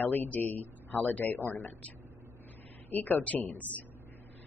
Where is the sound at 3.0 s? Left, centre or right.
Left.